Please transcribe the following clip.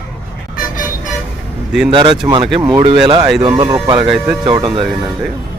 దీని ధర వచ్చి మనకి 3,500 రూపాయలకి అయితే చూడటం జరిగిందండి.